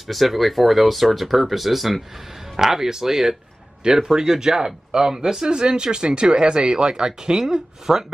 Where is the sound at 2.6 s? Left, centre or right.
Centre.